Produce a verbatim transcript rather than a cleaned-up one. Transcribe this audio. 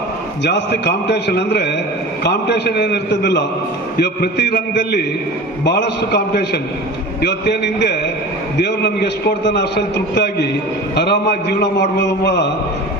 ಜಾಸ್ತಿ ಕಾಂಪಿಟೇಷನ್ ಅಂದರೆ ಕಾಂಪಿಟೇಷನ್ ಏನಿರ್ತದಿಲ್ಲ. ಇವಾಗ ಪ್ರತಿ ರಂಗದಲ್ಲಿ ಭಾಳಷ್ಟು ಕಾಂಪಿಟೇಷನ್. ಇವತ್ತೇನು ಹಿಂದೆ ದೇವ್ರು ನಮ್ಗೆ ಎಷ್ಟು ಕೊಡ್ತಾನೆ ಅಷ್ಟರಲ್ಲಿ ತೃಪ್ತಿಯಾಗಿ ಆರಾಮಾಗಿ ಜೀವನ ಮಾಡ್ಬೋದು ಎಂಬ.